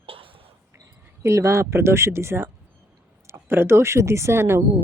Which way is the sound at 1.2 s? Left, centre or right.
Right.